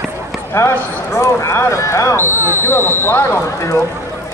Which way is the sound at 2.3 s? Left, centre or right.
Right.